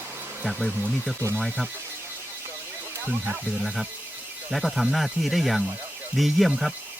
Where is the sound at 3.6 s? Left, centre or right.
Centre.